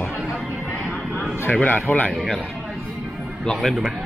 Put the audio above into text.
ใช้เวลาเท่าไหร่กันล่ะ ลองเล่นดูไหม?